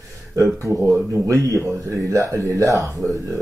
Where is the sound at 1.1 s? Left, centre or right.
Right.